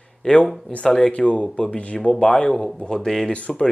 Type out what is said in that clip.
Eu instalei aqui o PUBG Mobile, rodei ele super